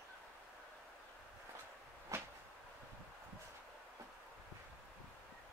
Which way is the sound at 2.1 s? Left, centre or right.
Right.